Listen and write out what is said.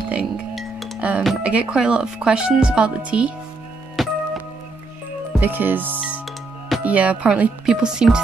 Thing. I get quite a lot of questions about the teeth because, yeah, apparently people seem to